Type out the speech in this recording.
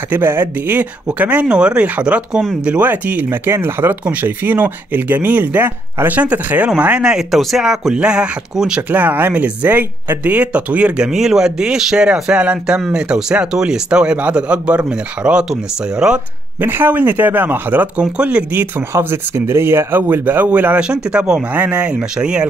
هتبقى قد إيه، وكمان نوري لحضراتكم دلوقتي المكان اللي حضراتكم شايفينه الجميل ده علشان تتخيلوا معانا التوسعة كلها هتكون شكلها عامل إزاي، قد إيه التطوير جميل وقد إيه الشارع فعلا تم توسعته ليستوعب عدد أكبر من الحارات ومن السيارات. بنحاول نتابع مع حضراتكم كل جديد في محافظة اسكندرية أول بأول علشان تتابعوا معانا المشاريع.